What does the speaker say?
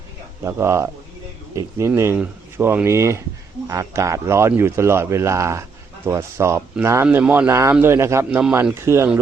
แล้วก็ อีกนิดนึงช่วงนี้อากาศร้อนอยู่ตลอดเวลาตรวจสอบน้ำในหม้อน้ำด้วยนะครับ น้ำมันเครื่อง